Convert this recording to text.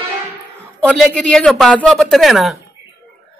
और लेकिन ये जो पांचवा पत्थर है ना,